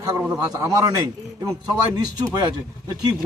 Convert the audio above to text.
মতো ভাষা আমারও নেই এবং সবাই নিশ্চুপ হয়ে আছে। কি।